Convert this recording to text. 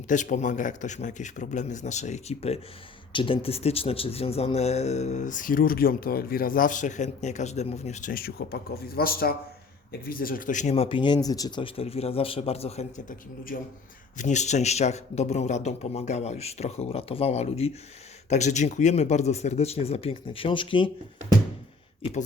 Też pomaga, jak ktoś ma jakieś problemy z naszej ekipy, czy dentystyczne, czy związane z chirurgią, to Elwira zawsze chętnie każdemu w nieszczęściu chłopakowi, zwłaszcza jak widzę, że ktoś nie ma pieniędzy czy coś, to Elwira zawsze bardzo chętnie takim ludziom w nieszczęściach dobrą radą pomagała, już trochę uratowała ludzi. Także dziękujemy bardzo serdecznie za piękne książki i